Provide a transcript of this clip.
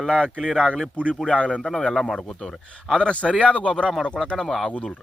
ಎಲ್ಲ ಕ್ಲಿಯರ್ ಆಗಲಿ, ಪುಡಿ ಪುಡಿ ಆಗಲಿ ಅಂತ ನಾವೆಲ್ಲ ಮಾಡ್ಕೋತೇವ್ರಿ. ಆದ್ರೆ ಸರಿಯಾದ ಗೊಬ್ಬರ ಮಾಡ್ಕೊಳಕ್ಕೆ ನಮಗೆ ಆಗುದಿಲ್ಲ ರೀ.